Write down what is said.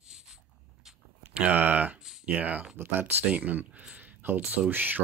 Yeah, but that statement held so strong.